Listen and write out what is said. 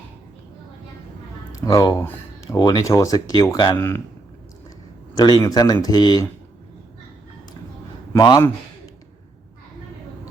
โอ้โหนี่โชว์ skill การ กลิ้งสักหนึ่งที มอม